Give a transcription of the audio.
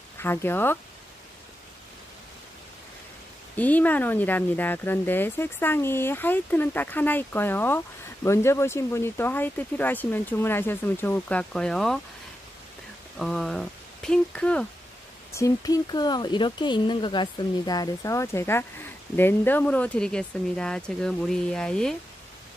가격 2만원이랍니다. 그런데 색상이 화이트는 딱 하나 있고요. 먼저 보신 분이 또 화이트 필요하시면 주문하셨으면 좋을 것 같고요. 핑크, 진핑크 이렇게 있는 것 같습니다. 그래서 제가 랜덤으로 드리겠습니다. 지금 우리 이 아이.